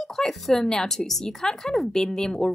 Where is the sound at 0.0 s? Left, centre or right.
Centre.